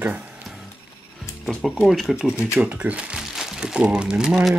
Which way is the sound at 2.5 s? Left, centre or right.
Centre.